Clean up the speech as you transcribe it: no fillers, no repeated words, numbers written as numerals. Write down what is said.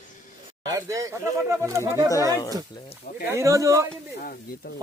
ఈరోజు.